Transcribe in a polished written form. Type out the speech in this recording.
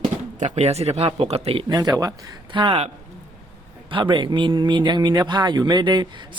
จากพยาสิทธิภาพปกติ เนื่องจากว่าถ้า ผ้าเบรกยังมีเนื้อผ้าอยู่ไม่ได้